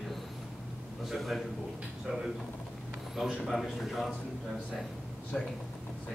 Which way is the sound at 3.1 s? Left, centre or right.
Centre.